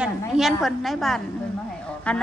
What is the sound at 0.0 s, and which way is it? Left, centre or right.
A woman's voice, centre.